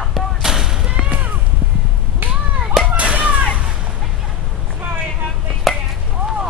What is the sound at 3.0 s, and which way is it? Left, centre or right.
Whip, right.